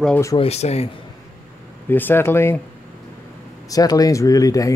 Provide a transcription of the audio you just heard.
Rolls-Royce saying. The acetylene. Acetylene's really dangerous.